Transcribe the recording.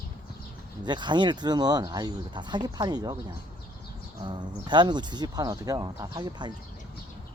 이제 강의를 들으면 아이고 이거 다 사기판이죠 그냥. 대한민국 주식판 어떻게 해요? 다 사기판이죠.